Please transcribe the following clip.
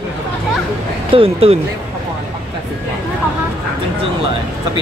ตื่นตื่น จึ้งๆเลยจะปิด